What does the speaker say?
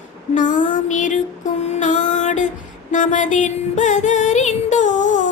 நாம் இருக்கும் நாடு நமதென்பதறிந்தோம்.